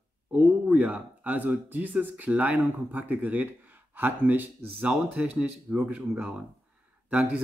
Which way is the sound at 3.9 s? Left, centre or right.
Right.